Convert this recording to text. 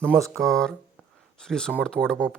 नमस्कार, श्री समर्थ वडापाव.